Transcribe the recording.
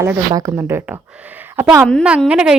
ഉണ്ടാക്കുന്നുണ്ട് കേട്ടോ. അപ്പോൾ അന്ന് അങ്ങനെ.